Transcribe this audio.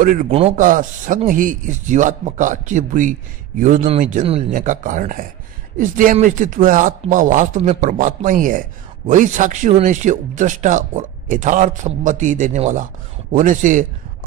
और इन गुणों का संग ही इस जीवात्मा का अच्छी बुरी योजना में जन्म लेने का कारण है। इस देह में स्थित वह आत्मा वास्तव में परमात्मा ही है। वही साक्षी होने से उपद्रष्टा और यथार्थ सम्मति देने वाला होने से।